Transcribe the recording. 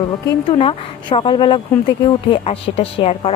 কিন্তু না, সকালবেলা ঘুম থেকে উঠে আর সেটা শেয়ার করা।